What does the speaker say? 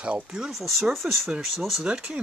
Help. Beautiful surface finish though, so that came